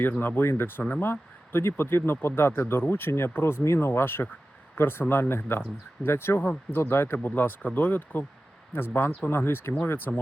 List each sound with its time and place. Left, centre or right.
0.2 s speech: left
1.0 s speech: left